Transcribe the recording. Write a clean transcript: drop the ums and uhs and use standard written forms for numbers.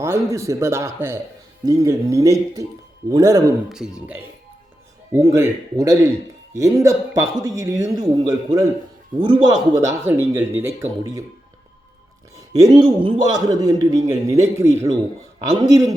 பாய்ந்து செல்வதாக நீங்கள் நினைத்து உணரவும் செய்யுங்கள். உங்கள் உடலில் எந்த பகுதியிலிருந்து உங்கள் குரல் உருவாகுவதாக நீங்கள் நினைக்க முடியும்? எங்கு உருவாகிறது என்று நீங்கள் நினைக்கிறீர்களோ அங்கிருந்து.